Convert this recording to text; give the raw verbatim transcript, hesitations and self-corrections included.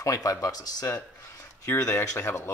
twenty-five bucks a set. Here they actually have a